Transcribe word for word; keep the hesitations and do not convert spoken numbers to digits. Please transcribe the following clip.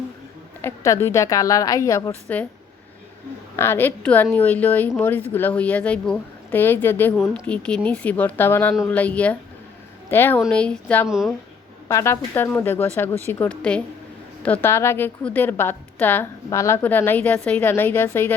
একটা দুইটা কালার আইয়া পড়ছে, আর একটু আনি হইলে ওই মরিচগুলো হইয়া যাইব। তো এই যে দেখুন কি কি নিছি ভর্তা বানানোর লাইগা। তো এখন এই জামু পাটা পুতার মধ্যে ঘষাঘষি করতে। তো তার আগে খুদের ভাতটা ভালা করে নাইরা চাইরা নাইরা চাইরা।